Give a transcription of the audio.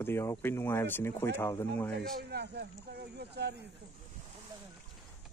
ꯌꯥꯎꯔꯛꯄꯩ ꯅꯨꯡꯉꯥꯏꯕꯁꯤꯅꯤ ꯈꯣꯏ ꯊꯥꯕꯗ ꯅꯨꯡꯉꯥꯏꯔꯤꯁꯦ꯫